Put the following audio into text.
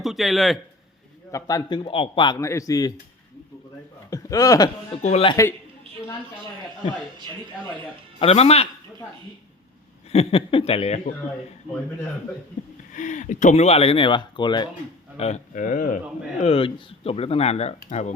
ถูกใจเลย กัปตันถึงออกปากนะ FC เออโกไล ตัวนั้นจะอร่อยแบบอร่อยอันนี้จะอร่อยแบบ อร่อยมาก รสชาติพริก ๆ แต่แล้ว อร่อยหอยไม่ได้อร่อย ชมหรือว่าอะไรกันเนี่ยวะโกไลเออเออเออ จบแล้วตั้งนานแล้วนะครับผม